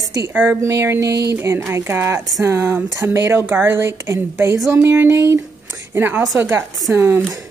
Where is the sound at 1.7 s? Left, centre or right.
Right.